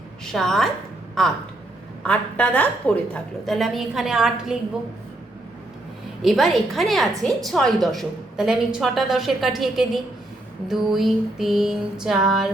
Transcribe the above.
7, 8, 8টা দাগ পড়ে থাকলো। তাহলে আমি এখানে 8 লিখব। এবার এখানে আছে 6 দশক, তাহলে আমি 6টা দশের কাঠি এঁকে দিই। 2, 3, 4।